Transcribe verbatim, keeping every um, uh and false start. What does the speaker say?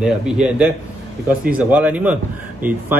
There, a bit here and there, because this is a wild animal. It finds.